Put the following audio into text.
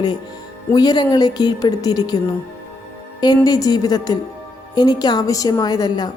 ഉയരങ്ങളെ കീഴ്പ്പെടുത്തിയിരിക്കുന്നു. എന്റെ ജീവിതത്തിൽ എനിക്കാവശ്യമായതെല്ലാം.